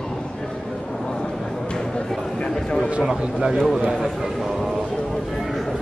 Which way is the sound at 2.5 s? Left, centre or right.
Centre.